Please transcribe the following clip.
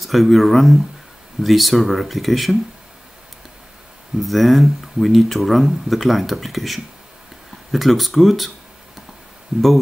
I will run the server application. Then we need to run the client application. It looks good. Both.